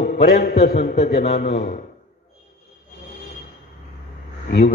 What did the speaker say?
पर्यंत संत जनानं युग.